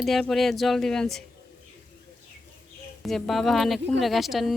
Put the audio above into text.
দেওয়ার পরে জল দিবেন। যে বাবা হানে কুমড়া গাছটা।